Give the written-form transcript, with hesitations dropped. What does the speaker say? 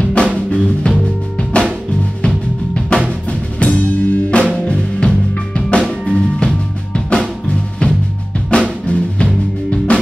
(no speech)